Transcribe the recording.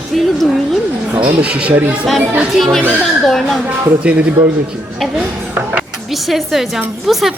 Deli doyulur mu? Tamam da şişer insan. Ben protein yemeden doymam. Protein dediğin Burger King. Evet. Bir şey söyleyeceğim. Bu sefer